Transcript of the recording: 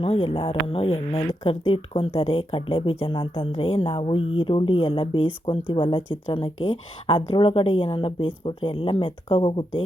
ಎಲ್ಲರೂ ಎಣ್ಣೆಯಲ್ಲಿ ಕರ್ದು ಇಟ್ಕೊತಾರೆ ಕಡಲೆ ಬೀಜನ ಅಂತಂದರೆ, ನಾವು ಈರುಳ್ಳಿ ಎಲ್ಲ ಬೇಯಿಸ್ಕೊತೀವಲ್ಲ ಚಿತ್ರಾನ್ನಕ್ಕೆ, ಅದರೊಳಗಡೆ ಏನನ್ನ ಬೇಯಿಸ್ಬಿಟ್ರೆ ಎಲ್ಲ ಮೆತ್ಕೋಗೋಗುತ್ತೆ.